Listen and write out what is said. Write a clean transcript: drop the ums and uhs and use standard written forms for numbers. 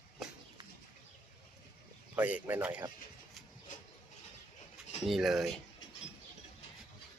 พ่อเอกแม่หน่อยครับ นี่เลย